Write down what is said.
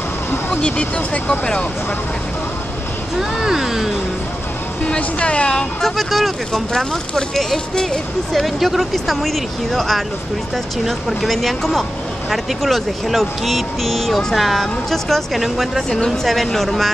Un poquitito seco, pero me parece que rico. Eso fue todo lo que compramos porque este Seven yo creo que está muy dirigido a los turistas chinos porque vendían como artículos de Hello Kitty, o sea, muchas cosas que no encuentras en un Seven normal.